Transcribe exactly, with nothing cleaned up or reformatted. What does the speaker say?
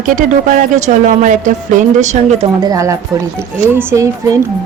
মার্কেটে ঢোকার আগে চলো আমার একটা ফ্রেন্ডের সঙ্গে তোমাদের আলাপ করিয়ে দিই। এই সেই ফ্রেন্ড।